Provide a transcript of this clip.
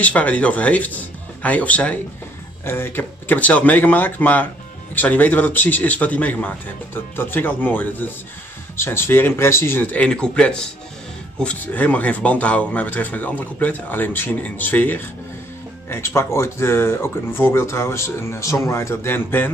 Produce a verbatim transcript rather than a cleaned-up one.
Waar hij het over heeft, hij of zij. Uh, ik heb, ik heb het zelf meegemaakt, maar ik zou niet weten wat het precies is wat hij meegemaakt heeft. Dat, dat vind ik altijd mooi. Dat, het zijn sfeerimpressies en het ene couplet hoeft helemaal geen verband te houden wat mij betreft met het andere couplet. Alleen misschien in sfeer. Ik sprak ooit de, ook een voorbeeld trouwens, een songwriter, Dan Penn.